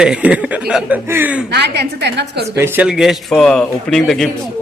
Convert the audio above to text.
नाही, त्यांचं त्यांनाच करू दे. Special guest for opening the gift.